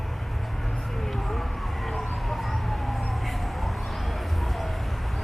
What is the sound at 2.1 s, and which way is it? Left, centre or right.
Emergency vehicle, centre.